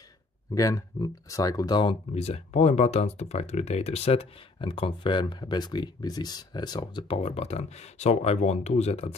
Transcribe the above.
Again, cycle down with the volume buttons to factory data reset and confirm basically with this, so the power button. So I won't do that at